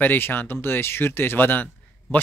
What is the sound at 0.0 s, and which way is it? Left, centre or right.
Speech, left.